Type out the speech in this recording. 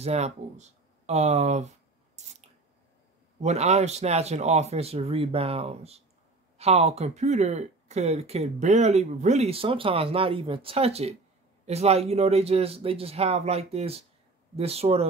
Examples of when I'm snatching offensive rebounds, how a computer could barely, really sometimes not even touch it. It's like, you know, they just have like this sort